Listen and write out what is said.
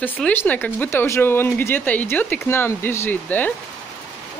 Слышно, как будто уже он где-то идет и к нам бежит, да?